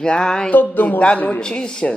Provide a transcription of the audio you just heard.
Todo Vai e dá mundo se vira. notícia.